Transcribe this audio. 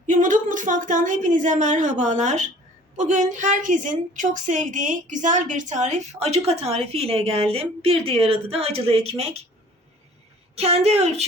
Yumuduk Mutfak'tan hepinize merhabalar. Bugün herkesin çok sevdiği güzel bir tarif, acuka tarifi ile geldim. Bir diğer adı da acılı ekmek. Kendi ölçü.